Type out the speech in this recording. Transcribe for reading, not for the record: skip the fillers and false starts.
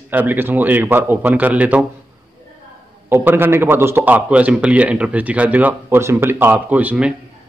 Application को एक बार open कर लेता हूँ। ओपन करने के बाद दोस्तों आपको सिंपल ये इंटरफेस दिखाई देगा और सिंपली आपको इसमें।